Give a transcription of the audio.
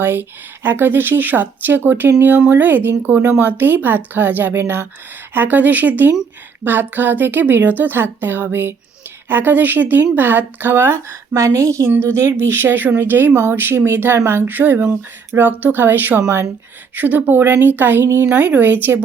হয়। একাদশীর সবচেয়ে কঠিন নিয়ম হলো এদিন কোনো মতেই ভাত খাওয়া যাবে না। একাদশীর দিন ভাত খাওয়া থেকে বিরত থাকতে হবে। একাদশীর দিন ভাত খাওয়া মানে হিন্দুদের বিশ্বাস অনুযায়ী মহর্ষি মেধার মাংস এবং রক্ত খাওয়ার সমান। শুধু পৌরাণিক কাহিনী নয়, রয়েছে।